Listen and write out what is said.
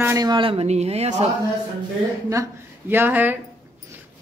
आने वाला मनी है या सब आज है संडे ना, या है।